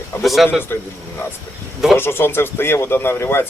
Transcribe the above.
Або з 11 до 12. Тому що сонце встає, вода нагрівається.